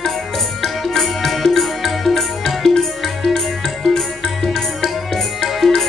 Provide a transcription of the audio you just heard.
(no speech)